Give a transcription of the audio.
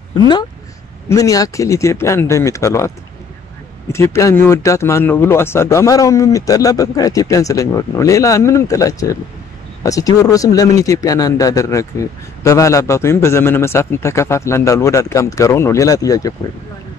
እና ምን ያክል ኢትዮጵያን እንደሚጠሏት፣ ኢትዮጵያን የሚወዳት ማን ነው ብሎ አሳዶ አማራውም የሚጠላበት ምክንያት ኢትዮጵያን ስለሚወድ ነው። ሌላ ምንም ጥላቻ የለም። አፄ ቴዎድሮስም ለምን ኢትዮጵያን እንዳደረግ በባላባት ወይም በዘመነ መሳፍንት ተከፋፍላ እንዳሉ ወዳድቃ የምትቀረው ነው። ሌላ ጥያቄ እኮ የለም።